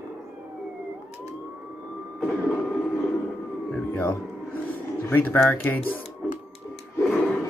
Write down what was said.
There we go. You break the barricades.